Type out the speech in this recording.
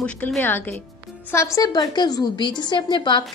मुश्किल में आ गए। सबसे बढ़कर जूबी, जिसने अपने बाप।